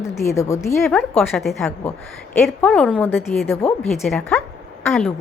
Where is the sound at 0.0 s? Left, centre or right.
Centre.